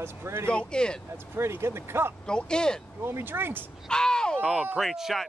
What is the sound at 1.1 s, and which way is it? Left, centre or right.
Speech, right.